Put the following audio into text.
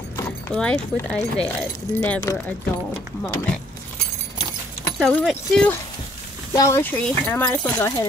Life with Isaiah is never a dull moment. So we went to Dollar Tree, and I might as well go ahead.